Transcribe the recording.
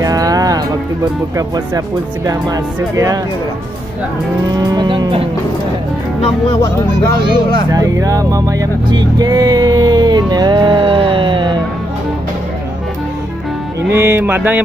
Ya, waktu berbuka puasa pun sudah masuk ya. Namun awak tunggal lah. Saya Mama Ayam Chicken. Ini madang yang